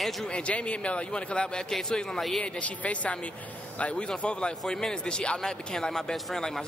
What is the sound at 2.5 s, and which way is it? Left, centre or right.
A man's voice, left.